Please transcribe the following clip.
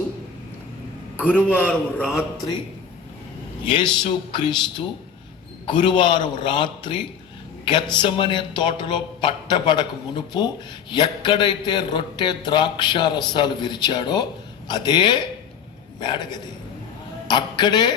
గురువారం రాత్రి యేసుక్రీస్తు గురువారం రాత్రి గెత్సెమనే తోటలో పట్టబడక మునుపు ఎక్కడైతే రొట్టె ద్రాక్ష రసాలు విరిచాడో అదే మేడగది. అక్కడే.